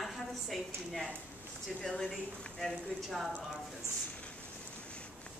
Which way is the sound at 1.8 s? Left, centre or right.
Centre.